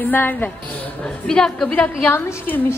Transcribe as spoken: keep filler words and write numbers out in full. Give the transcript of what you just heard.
Merve. Bir dakika, bir dakika, yanlış girmiş.